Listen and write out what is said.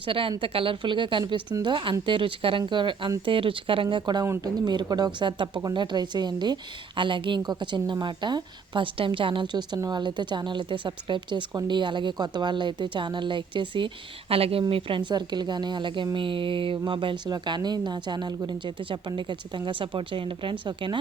సరే, ఎంత కలర్ఫుల్గా కనిపిస్తుందో అంతే రుచికరంగా కూడా ఉంటుంది. మీరు కూడా ఒకసారి తప్పకుండా ట్రై చేయండి. అలాగే ఇంకొక చిన్న మాట, first time channel చూస్తున్న వాళ్ళైతే ఛానల్ అయితే సబ్స్క్రైబ్ చేసుకోండి. అలాగే కొత్త వాళ్ళు అయితే ఛానల్ లైక్ చేసి, అలాగే మీ ఫ్రెండ్ సర్కిల్ కానీ అలాగే మీ మొబైల్స్లో కానీ నా ఛానల్ గురించి అయితే చెప్పండి. ఖచ్చితంగా సపోర్ట్ చేయండి ఫ్రెండ్స్, ఓకేనా?